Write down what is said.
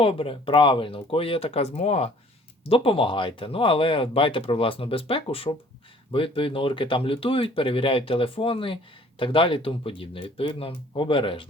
Добре, правильно, у кого є така змога, допомагайте. Ну, але дбайте про власну безпеку, бо, відповідно, орки там лютують, перевіряють телефони і так далі і тому подібне. Відповідно, обережно.